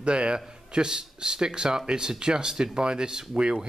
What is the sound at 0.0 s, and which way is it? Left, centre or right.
Speech, right.